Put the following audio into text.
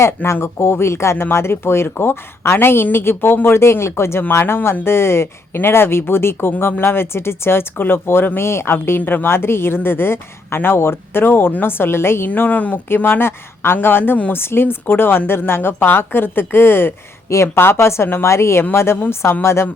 நாங்கள் கோவிலுக்கு அந்த மாதிரி போயிருக்கோம். ஆனால் இன்றைக்கி போகும்பொழுது எங்களுக்கு கொஞ்சம் மனம் வந்து என்னடா விபூதி குங்குமம்லாம் வச்சுட்டு சர்ச்சுக்குள்ளே போகிறோமே அப்படின்ற மாதிரி இருந்தது. ஆனால் ஒருத்தரும் ஒன்றும் சொல்லலை. இன்னொன்று முக்கியமான, அங்கே வந்து முஸ்லீம்ஸ் கூட வந்திருந்தாங்க பார்க்குறதுக்கு. என் பாப்பா சொன்ன மாதிரி எம்மதமும் சம்மதம்.